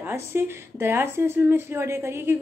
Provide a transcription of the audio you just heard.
दराज से असल में इसलिए ऑर्डर करिए कि।